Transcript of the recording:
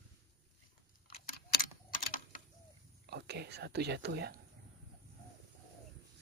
Oke, satu jatuh ya.